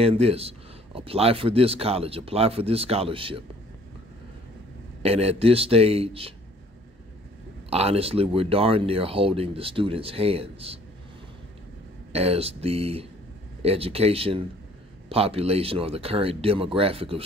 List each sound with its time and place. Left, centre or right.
0.0 s speech: right
5.0 s speech: right
7.7 s speech: right
12.1 s speech: right